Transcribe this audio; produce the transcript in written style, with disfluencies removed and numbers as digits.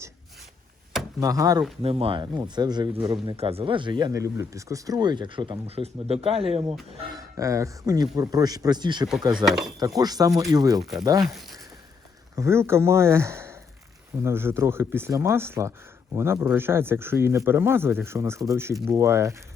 Нагару немає. Ну, це вже від виробника залежить. Я не люблю піскоструїть, якщо там щось ми докалюємо, мені простіше показати. Також само і вилка. Да? Вилка має, вона вже трохи після масла, вона превращається, якщо її не перемазувати, якщо у нас кладовщик буває.